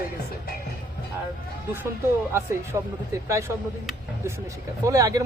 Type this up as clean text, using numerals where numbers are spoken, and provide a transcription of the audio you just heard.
গেছে। আর দূষণ তো আছেই সব নদীতে, প্রায় সব নদী দূষণের শিকার। ফলে আগের।